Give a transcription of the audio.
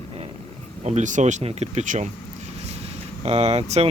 обліцовочним кирпичом. Це у